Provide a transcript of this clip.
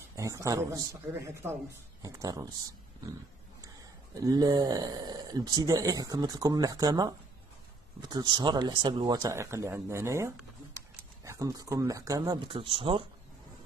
هكتار ونص. تقريبا هكتار ونص. هكتار ونص. الابتدائي حكمت لكم المحكمة ب3 شهور على حساب الوثائق اللي عندنا هنايا، حكمت لكم المحكمة ب3 شهور.